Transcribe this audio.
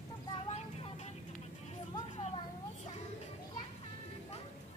Itu gawang sama Bimo gawangnya sama ya.